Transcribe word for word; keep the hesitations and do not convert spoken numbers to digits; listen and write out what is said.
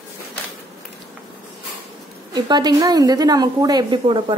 இப்போ பார்த்தீங்கன்னா இந்த இது நம்ம கூட எப்படி போட போகிறோம்.